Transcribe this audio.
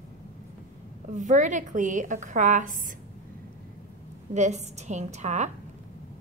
Vertically across this tank top.